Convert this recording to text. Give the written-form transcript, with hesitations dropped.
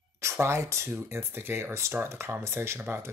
try to instigate or start the conversation about the